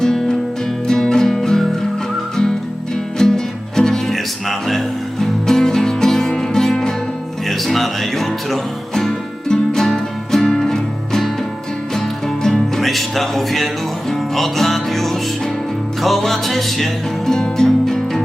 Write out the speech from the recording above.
Nieznane, nieznane jutro. Myśl ta u wielu od lat już kołacze się.